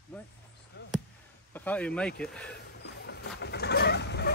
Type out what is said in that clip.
Mate, I can't even make it.